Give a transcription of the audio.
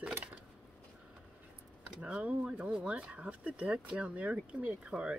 No, I don't want half the deck down there. Give me a card.